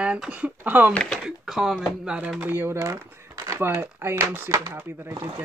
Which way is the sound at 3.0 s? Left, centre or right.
Right.